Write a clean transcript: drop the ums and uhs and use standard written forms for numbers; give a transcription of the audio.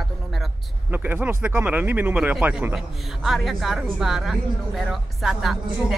Numerot. No sano sitten kameran nimi, numero ja paikkunta. Arja Karhuvaara, numero 109.